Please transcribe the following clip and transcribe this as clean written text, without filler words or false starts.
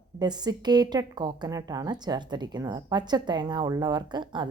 Desiccated കോക്കനട്ടാണ് ചേർത്തിരിക്കുന്നത്. പച്ച തേങ്ങ ഉള്ളവർക്ക് അത്.